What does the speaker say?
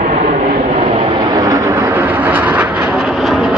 (no speech)